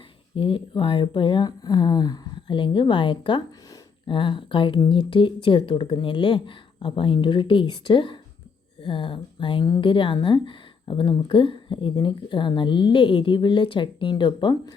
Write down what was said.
ഈ വാഴപ്പഴം അല്ലെങ്കിൽ വാഴക്ക കഴിഞ്ഞിട്ട് ചേർത്ത് കൊടുക്കുന്നില്ലേ, അപ്പോൾ അതിന്റെ ഒരു ടേസ്റ്റ് ഭയങ്കരമാണ്. അപ്പോൾ നമുക്ക് ഇതിന് നല്ല എരിവുള്ള ചട്നീന്റെ ഒപ്പം.